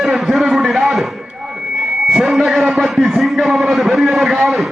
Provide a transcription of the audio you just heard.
சிறுகுடி நாடு சென்னகரம்பட்டி சிங்கம் அவரது பெரியவர் காலை.